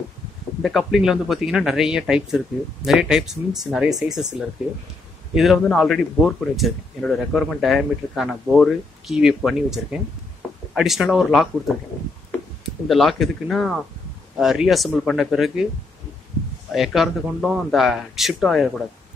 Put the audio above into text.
இந்த கப்ளிங்கில் வந்து பார்த்திங்கன்னா நிறைய டைப்ஸ் இருக்குது. நிறைய டைப்ஸ் மீன்ஸ் நிறைய சைஸஸில் இருக்குது. இதில் வந்து நான் ஆல்ரெடி போர் பண்ணி வச்சுருக்கேன். என்னோடய ரெக்குவயர்மெண்ட் டயாமீட்டருக்கான போரு கீவே பண்ணி வச்சுருக்கேன். அடிஷ்னலாக ஒரு லாக் கொடுத்துருக்கேன். இந்த லாக் எதுக்குன்னா ரீஅசம்பிள் பண்ண பிறகு எக்காரணத்து கொண்டும் அந்த ஷிஃப்ட் ஆகிடக்கூடாது.